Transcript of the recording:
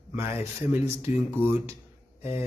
My family is doing good.